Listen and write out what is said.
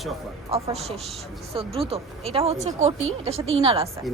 Offer শেষ, so দ্রুত। এটা হচ্ছে কোটি, এটার সাথে ইনার আছে।